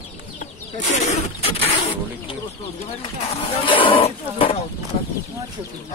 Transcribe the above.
Кролики.